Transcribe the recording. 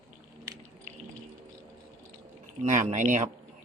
น้ำไหนนี่ครับ